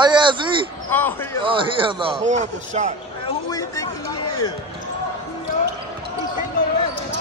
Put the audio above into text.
Oh, yeah, Z. Oh, hell. Oh, hell no. Horrible shot. Man, who you think he is? He can't go back.